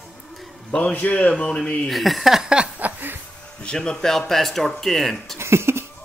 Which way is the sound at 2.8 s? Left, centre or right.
Right.